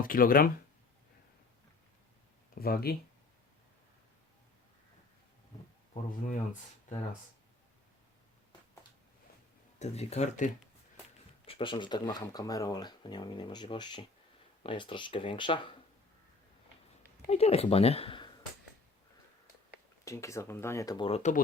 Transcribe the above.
Kilogram wagi. Porównując teraz te dwie karty. Przepraszam, że tak macham kamerą, ale nie mam innej możliwości. No jest troszeczkę większa. No i tyle chyba, nie? Dzięki za oglądanie. To był